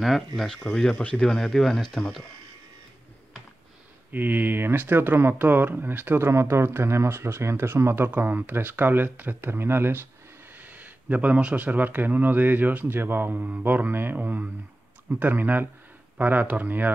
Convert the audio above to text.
La escobilla positiva y negativa en este motor. Y en este otro motor tenemos lo siguiente, es un motor con tres cables, tres terminales. Ya podemos observar que en uno de ellos lleva un borne, un terminal para atornillar.